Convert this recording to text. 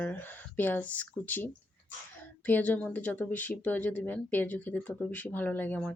পেঁয়াজ কুচি। পেঁয়াজের মধ্যে যত বেশি পেঁয়াজও দিবেন, পেঁয়াজও খেতে তত বেশি ভালো লাগে আমার।